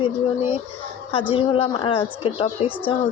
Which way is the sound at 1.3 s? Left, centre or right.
Left.